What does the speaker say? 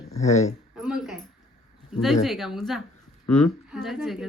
हे. मग काय? जायचंय का मग? जा. हम्म? जायचंय का?